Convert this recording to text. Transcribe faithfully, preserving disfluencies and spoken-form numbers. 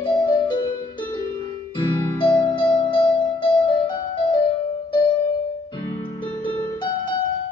(no speech)